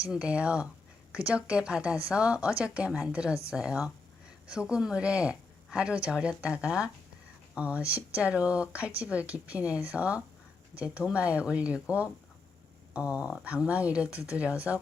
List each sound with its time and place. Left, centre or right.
0.0 s speech: centre